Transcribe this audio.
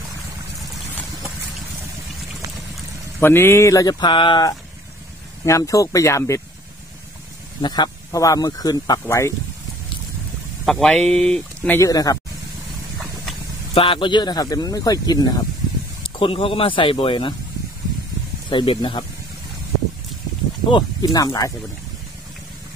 วันนี้เราจะพา งามโชคไปยามเบ็ด นะครับ เพราะว่าเมื่อคืนปักไว้ ไม่เยอะนะครับ ปลาก็เยอะนะครับ แต่มันไม่ค่อยกินนะครับ คนเขาก็มาใส่บ่อยนะ ใส่เบ็ดนะครับ โอ้กินน้ำหลายใส่บ่เนี่ย